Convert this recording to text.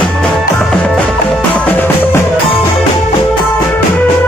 (no speech)